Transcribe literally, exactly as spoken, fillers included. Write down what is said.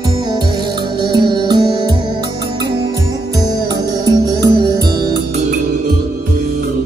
(no speech)